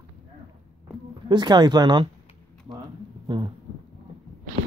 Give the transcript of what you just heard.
Whose account are you playing on? Mine. Hmm.